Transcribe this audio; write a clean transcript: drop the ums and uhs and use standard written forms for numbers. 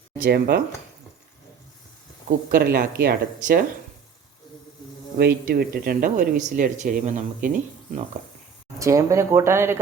ചേമ്പ് കുക്കറിലാക്കി അടച്ച് വെയിറ്റ് വിട്ടിട്ടുണ്ട്. ഒരു വിസിലടിച്ച് കഴിയുമ്പോൾ നമുക്കിനി നോക്കാം. ചേമ്പിന് കൂട്ടാനൊരു.